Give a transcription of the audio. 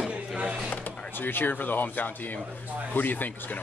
All right, so you're cheering for the hometown team. Who do you think is going to